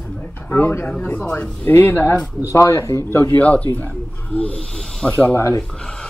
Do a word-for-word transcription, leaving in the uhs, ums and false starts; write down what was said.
حاول يعني نصايح. اي نعم، نصايحي توجيهاتي، نعم. ما شاء الله عليكم.